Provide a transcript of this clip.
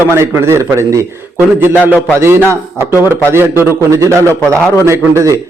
అనేటువంటిది ఏర్పడింది. కొన్ని జిల్లాల్లో 10 అక్టోబర్ 10 అంటారు, కొన్ని జిల్లాల్లో 16 అనేటువంటిది.